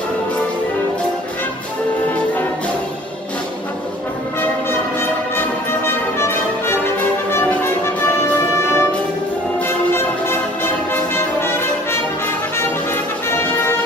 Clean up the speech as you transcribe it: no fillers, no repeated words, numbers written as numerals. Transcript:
(no speech)